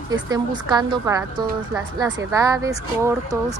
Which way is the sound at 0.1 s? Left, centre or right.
Centre.